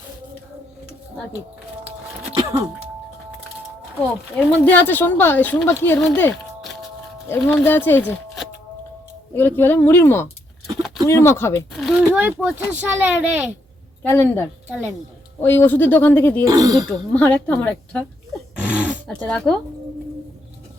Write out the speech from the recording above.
আর কি? ও, এর মধ্যে আছে, শুনবা শুনবা কি এর মধ্যে? এর মধ্যে আছে এই যে, এগুলো কি বলে, মুড়ির ম, মুড়ির ম খাবে। 2025 সালের রে। ক্যালেন্ডার। ক্যালেন্ডার। ওই ওষুধের দোকান থেকে দিয়েছি দুটো, মার একটা আমার একটা। আচ্ছা রাখো।